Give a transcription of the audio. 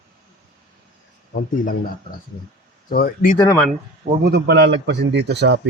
Konti lang na atras. So, dito naman, huwag mo itong palalagpasin dito sa